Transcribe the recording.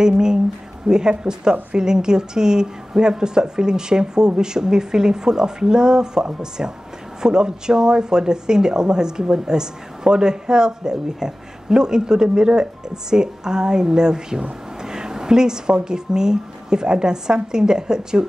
Blaming. We have to stop feeling guilty. We have to stop feeling shameful. We should be feeling full of love for ourselves, full of joy for the thing that Allah has given us, for the health that we have. Look into the mirror and say, I love you. Please forgive me if I've done something that hurt you.